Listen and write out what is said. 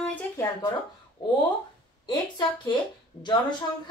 হয়েছে খেয়াল করো, ও এক্স অক্ষে জনসংখ্যা।